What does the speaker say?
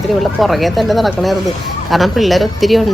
ഇവിടെ പുറകെ തന്നെ നടക്കണമായിരുന്നു. കാരണം പിള്ളേർ ഒത്തിരി ഉണ്ട്.